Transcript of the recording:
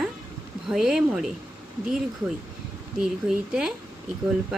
ভয়ে মরে। দীর্ঘই, দীর্ঘইতে ঈগল।